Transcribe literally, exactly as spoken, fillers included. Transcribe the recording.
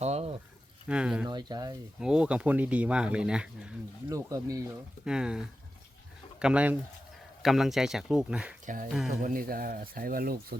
ท้อ อ่า อย่าน้อยใจ โอ้คำพูดนี้ดีมากเลยนะ อืมลูกก็มีอยู่ อ่ากำลังกำลังใจจากลูกนะ ใช่ อ่า ทุกวันนี้ก็อาศัยว่าลูกสุด